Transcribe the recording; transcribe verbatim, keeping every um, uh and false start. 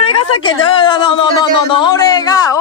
俺が先、no, no, no, no, no, no, 俺が。